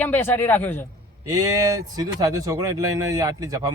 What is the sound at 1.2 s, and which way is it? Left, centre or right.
Speech, centre.